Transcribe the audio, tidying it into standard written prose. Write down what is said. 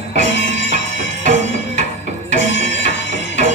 (no speech)